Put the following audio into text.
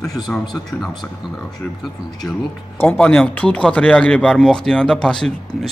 და შესაბამისად ჩვენ ამ საკითხთან დაკავშირებითაც ვმსჯელობთ. კომპანიამ თუ ვთქვათ რეაგირება არ მოახდინა და ფასი.